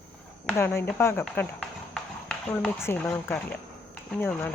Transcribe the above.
ഇതാണ് അതിന്റെ പാകം കണ്ടോ. നമ്മൾ മിക്സ് ചെയ്യുമ്പോൾ നമുക്കറിയാം. ഇനി നന്നായിട്ട്.